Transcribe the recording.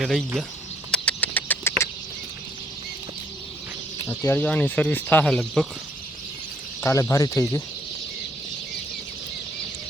રહી ગયા. અત્યારે આની સર્વિસ થાય લગભગ. કાલે ભારી થઈ ગઈ.